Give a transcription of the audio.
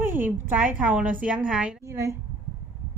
ยสายเข่าแล้วเสียงหายนี่เลย